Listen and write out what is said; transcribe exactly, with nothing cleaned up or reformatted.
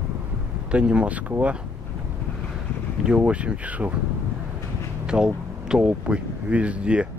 Это не Москва, где восемь часов. Тол- толпы везде.